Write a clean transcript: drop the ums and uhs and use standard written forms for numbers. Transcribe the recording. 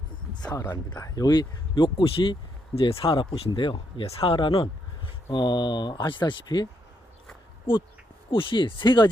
사하라입니다. 여기 요 꽃이 이제 사하라 꽃인데요. 예, 사하라는 아시다시피 꽃이 세 가지.